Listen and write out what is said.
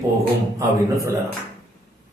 போகும் அப்படின்னு சொல்லலாம்.